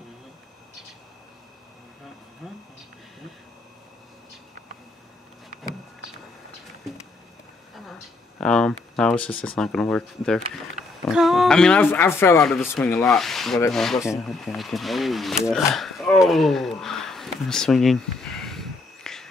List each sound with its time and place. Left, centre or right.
2.4 s speech: centre
8.4 s speech: centre